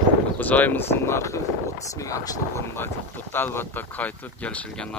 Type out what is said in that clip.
Bu joyimizning narxi 30 ming AQSh dollarida aytilib turibdi. Albatta qaytib kelishilgan.